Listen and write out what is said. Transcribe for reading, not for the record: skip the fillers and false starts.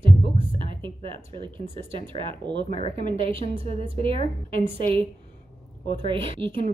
In books, and I think that's really consistent throughout all of my recommendations for this video. And C, or three, you can